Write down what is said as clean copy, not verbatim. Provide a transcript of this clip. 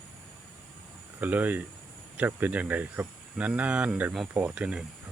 ก็เลยจักเป็นจั่งใดครับ นานๆ ได้มาพ้อเทื่อหนึ่งครับ